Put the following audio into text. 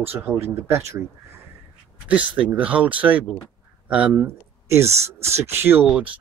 Also holding the battery. This thing, the whole table, is secured.